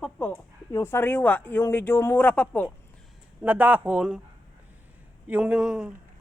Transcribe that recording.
Pa po, yung sariwa, yung medyo mura pa po na dahon, yung.